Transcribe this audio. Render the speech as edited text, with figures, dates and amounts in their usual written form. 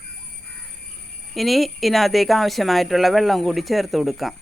ഇനി ഇതിനകത്തേക്ക് ആവശ്യമായിട്ടുള്ള വെള്ളം കൂടി ചേർത്ത് കൊടുക്കാം.